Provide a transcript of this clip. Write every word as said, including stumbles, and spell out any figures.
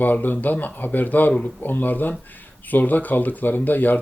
Varlığından haberdar olup onlardan zorda kaldıklarında yardım.